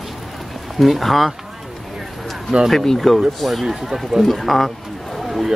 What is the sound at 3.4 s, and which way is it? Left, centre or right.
Speech, centre.